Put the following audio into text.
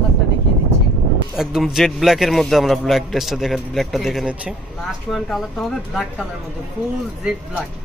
কালারটা দেখিয়ে দিচ্ছি। একদম জেড ব্ল্যাকের মধ্যে আমরা ব্ল্যাক ড্রেসটা ব্ল্যাকটা দেখে নিচ্ছি। লাস্ট ওয়ান কালারটা হবে ব্ল্যাক কালারের মধ্যে, full jet black.